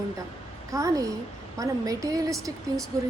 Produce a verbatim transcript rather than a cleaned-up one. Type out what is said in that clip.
ఉంటాం. కానీ మనం మెటీరియలిస్టిక్ థింగ్స్ గురించి.